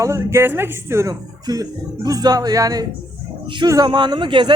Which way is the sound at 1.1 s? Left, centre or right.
Right.